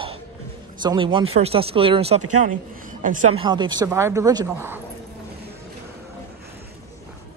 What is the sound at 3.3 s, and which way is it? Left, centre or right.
Speech, centre.